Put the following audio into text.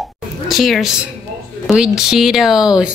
Cheers. With Cheetos.